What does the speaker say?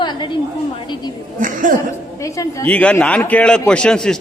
Already inform ಮಾಡಿದ್ದೀವಿ patient. ಈಗ ನಾನು ಕೇಳೋ ಕ್ವಶನ್ಸ್.